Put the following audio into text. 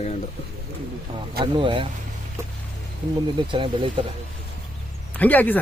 ಹಾಂ, ಹಣ್ಣು ಇನ್ನು ಮುಂದೆ ಇನ್ನೂ ಚೆನ್ನಾಗಿ ಬೆಳೀತಾರೆ. ಹಂಗೆ ಹಾಕಿ ಸರ್.